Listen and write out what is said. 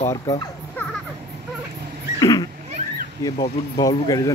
Park का। ये Bahawalpur garrison.